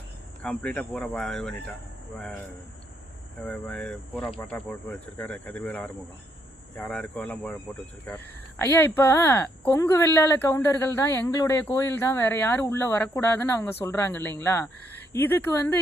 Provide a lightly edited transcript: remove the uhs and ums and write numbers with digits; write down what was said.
கம்ப்ளீட்டாக பூரா இது பண்ணிட்டான். பூரா பட்டா போட்டு வச்சுருக்காரு கதிர்வேல் ஆறுமுகம். யார் யாருக்கோ எல்லாம் போட்டு வச்சுருக்காரு. ஐயா, இப்போ கொங்கு வெள்ளாள கவுண்டர்கள் தான் எங்களுடைய கோயில் தான், வேற யாரும் உள்ள வரக்கூடாதுன்னு அவங்க சொல்றாங்க இல்லைங்களா? இதுக்கு வந்து